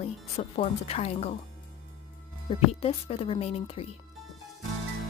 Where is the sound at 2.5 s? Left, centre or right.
Left.